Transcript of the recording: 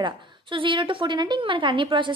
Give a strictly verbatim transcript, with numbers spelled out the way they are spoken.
So zero to fourteen అంటే ఇంక మనకి అన్ని ప్రాసెస్.